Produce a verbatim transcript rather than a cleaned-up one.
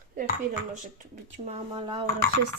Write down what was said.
Za chwilę może tu być mama, Laura, wszyscy.